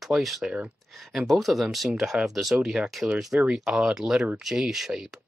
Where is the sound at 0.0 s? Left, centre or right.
Centre.